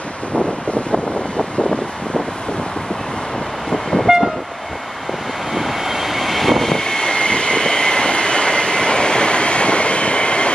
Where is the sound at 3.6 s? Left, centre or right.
Centre.